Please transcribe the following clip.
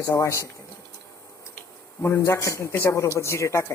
वास येते, म्हणून झाकण त्याच्याबरोबर जिरे टाकायचे.